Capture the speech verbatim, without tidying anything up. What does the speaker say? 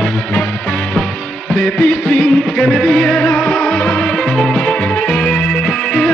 Te vi sin que me viera.